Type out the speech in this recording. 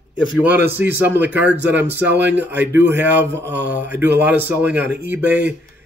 If you want to see some of the cards that I'm selling, I do a lot of selling on eBay.